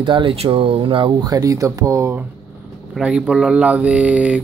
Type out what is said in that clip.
Y tal, he hecho unos agujeritos por aquí por los lados de